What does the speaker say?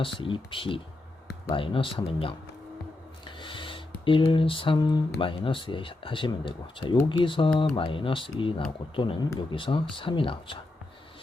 2p 마이너스 3은 0. 1, 3 마이너스 하시면 되고, 자, 여기서 마이너스 1이 나오고 또는 여기서 3이 나오죠.